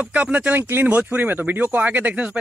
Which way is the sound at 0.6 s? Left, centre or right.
Right.